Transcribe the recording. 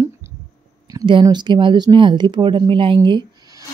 Then उसके बाद उसमें हल्दी पाउडर मिलाएंगे।